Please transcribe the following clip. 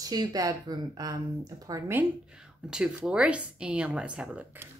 Two-bedroom apartment on two floors, and let's have a look.